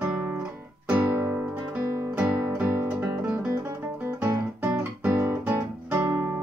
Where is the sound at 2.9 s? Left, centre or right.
Centre.